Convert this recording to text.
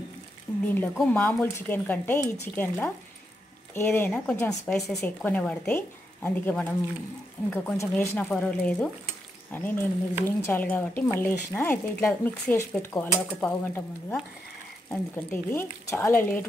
దీనిలోకి మామూలు చికెన్ కంటే ఈ చికెన్లో ఏదైనా కొంచెం స్పైసెస్ ఎక్కువనే పడతాయి. అందుకే మనం ఇంకా కొంచెం వేసినా పర్వాలేదు అని నేను మీకు చూపించాలి కాబట్టి మళ్ళీ వేసిన. అయితే ఇట్లా మిక్స్ చేసి పెట్టుకోవాలి ఒక పావు గంట ముందుగా, ఎందుకంటే ఇది చాలా లేట్.